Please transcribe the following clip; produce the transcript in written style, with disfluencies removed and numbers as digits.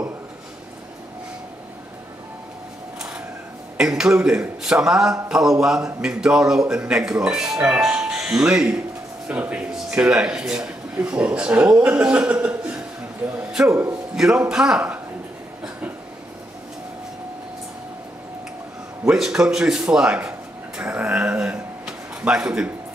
Including Samar, Palawan, Mindoro and Negros. Oh. Lee. Philippines. Correct. Yeah. Oh. So, you're on par. Which country's flag? Ta-da. Michael did.